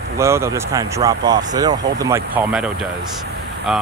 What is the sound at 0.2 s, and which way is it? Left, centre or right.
Speech, centre.